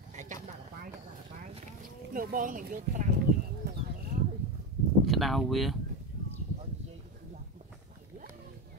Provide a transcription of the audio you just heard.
ចាប់ដាក់កប៉ាវចាប់ដាក់កប៉ាវ លោកបងនឹងយក5 ក្តៅវា។